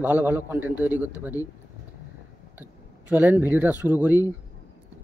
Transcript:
ভালো ভালো কন্টেন্ট তৈরি করতে পারি। তো চলেন ভিডিওটা শুরু করি।